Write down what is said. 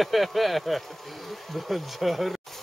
Buongiorno.